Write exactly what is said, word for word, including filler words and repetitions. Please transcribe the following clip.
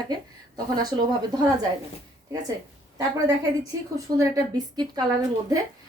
থাকে, তখন আসলে ওভাবে ধরা যায় না, ঠিক আছে? তারপরে দেখাই দিচ্ছি খুব সুন্দর একটা বিস্কিট কালারের মধ্যে।